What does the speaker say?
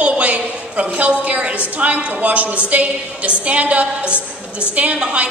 Away from healthcare. It is time for Washington State to stand up, to stand behind.